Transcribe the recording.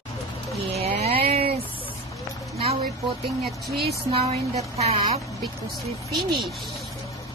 Yes. Now we're putting a cheese now in the top because we finish.